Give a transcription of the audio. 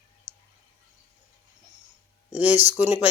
వేసుకుని.